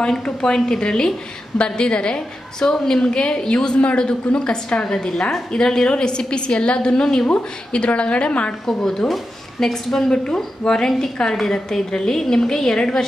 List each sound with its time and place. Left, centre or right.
0.7 s a woman's voice: centre
4.8 s a woman's voice: centre; by 8.5 s left
8.6 s a woman's voice: centre